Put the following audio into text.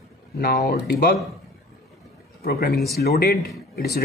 Now debug, programming is loaded, it is